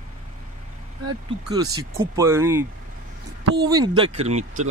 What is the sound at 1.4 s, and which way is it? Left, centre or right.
Speech, centre.